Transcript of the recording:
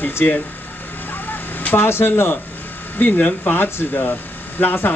期间，发生了令人发指的拉萨。